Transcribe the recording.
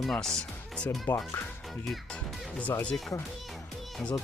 У нас це бак від Зазіка. За